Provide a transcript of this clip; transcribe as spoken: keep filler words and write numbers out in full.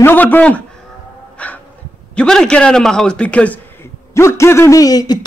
You know what, bro? You better get out of my house because you're giving me.